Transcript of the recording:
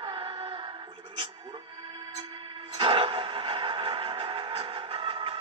واللي ملوش في الكورة.